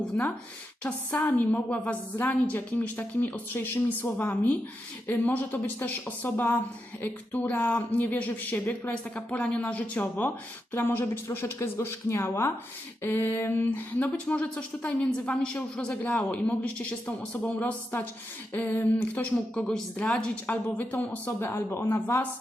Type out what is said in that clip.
Czasami mogła Was zranić jakimiś takimi ostrzejszymi słowami. Może to być też osoba, która nie wierzy w siebie, która jest taka poraniona życiowo, która może być troszeczkę zgorzkniała. No być może coś tutaj między Wami się już rozegrało i mogliście się z tą osobą rozstać. Ktoś mógł kogoś zdradzić, albo Wy tą osobę, albo ona Was.